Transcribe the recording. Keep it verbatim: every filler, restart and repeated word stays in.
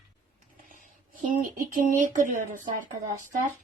Şimdi üçüncüyü kırıyoruz arkadaşlar.